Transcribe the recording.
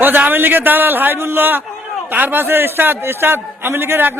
ও যে আওয়ামী লীগের দালাল হাইবুল্লাহ, তার পাশে এরশাদ আওয়ামী লীগের এক।